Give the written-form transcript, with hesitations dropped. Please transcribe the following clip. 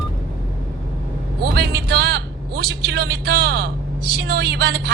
500m 앞 50km 신호 위반.